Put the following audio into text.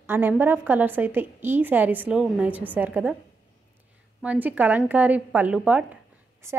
ఆ number of colours అయితే ఈ శారీస్లో ఉన్నాయి. చూసారు కదా, మంచి కలంకారీ పళ్ళు పాట్.